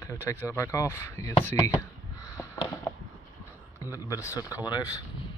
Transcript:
Okay, take that back off. You'll see a little bit of soot coming out.